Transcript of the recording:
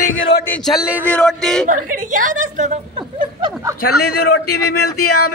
की रोटी, छल्ली की रोटी, छल्ली की रोटी भी मिलती है।